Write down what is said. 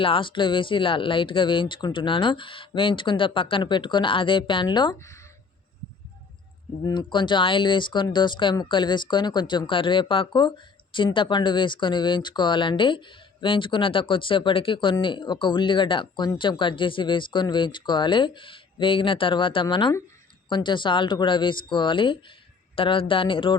లాస్ట్లో వేసి ఇలా లైట్గా వేయించుకుంటున్నాను. వేయించుకున్న పక్కన పెట్టుకొని అదే ప్యాన్లో కొంచెం ఆయిల్ వేసుకొని దోసకాయ ముక్కలు వేసుకొని కొంచెం కరివేపాకు, చింతపండు వేసుకొని వేయించుకోవాలండి. వేయించుకున్నంత కొద్దిసేపటికి ఒక ఉల్లిగడ్డ కొంచెం కట్ చేసి వేసుకొని వేయించుకోవాలి. వేగిన తర్వాత మనం కొంచెం సాల్ట్ కూడా వేసుకోవాలి. తర్వాత దాన్ని.